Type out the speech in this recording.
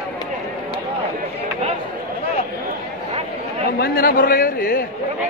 ಮಂದಿನ ಬರಲಾಗ್ಯದ್ರಿ.